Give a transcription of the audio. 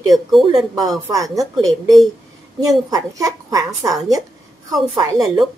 Được cứu lên bờ và ngất lịm đi. Nhưng khoảnh khắc hoảng sợ nhất không phải là lúc.